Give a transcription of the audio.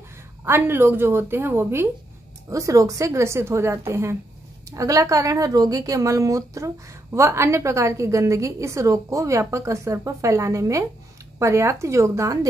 अन्य लोग जो होते हैं वो भी उस रोग से ग्रसित हो जाते हैं। अगला कारण है रोगी के मलमूत्र व अन्य प्रकार की गंदगी इस रोग को व्यापक स्तर पर फैलाने में पर्याप्त योगदान।